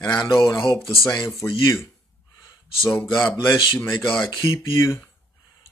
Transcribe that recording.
And I know and I hope the same for you. So God bless you. May God keep you.